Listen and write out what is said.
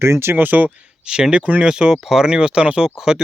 Drenching असो, शेंडी खुडणी असो, फवारणी व्यवस्था असो, खत.